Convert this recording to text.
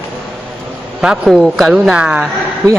พระครูกรุณาวิ